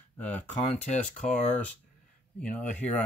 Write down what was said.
contest cars. You know, here